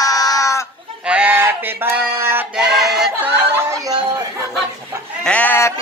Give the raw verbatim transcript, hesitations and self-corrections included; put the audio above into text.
Happy birthday to you. Happy.